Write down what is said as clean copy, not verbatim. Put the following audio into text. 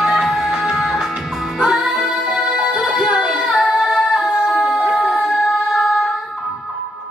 届くように。